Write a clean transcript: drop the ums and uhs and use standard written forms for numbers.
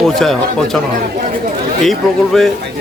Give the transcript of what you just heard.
পৌঁছানো হবে। এই প্রকল্পে।